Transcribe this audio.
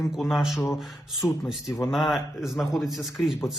Нашої сутності, вона знаходиться скрізь, бо це.